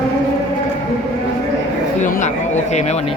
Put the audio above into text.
คือน้ำหนักโอเคไหมวันนี้